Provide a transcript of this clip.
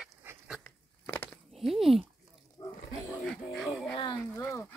Hey.